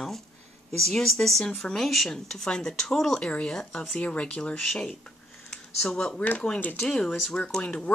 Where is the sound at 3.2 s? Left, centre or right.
Centre.